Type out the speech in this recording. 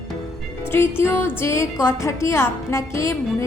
তৃতীয় যে কথাটি আপনাকে মনে